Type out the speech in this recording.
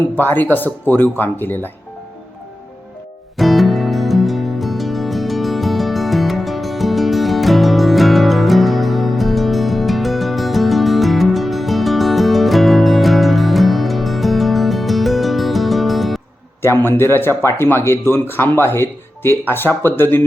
बारीक असं कोरीव काम केलेलं आहे. त्या मंदिराच्या पाठीमागे दोन खांब आहेत, ते अशा पद्धतीने.